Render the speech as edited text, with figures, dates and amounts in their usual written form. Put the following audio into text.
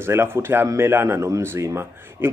Futhi yamelana nomzima.